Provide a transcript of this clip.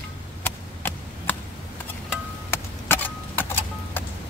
(no speech)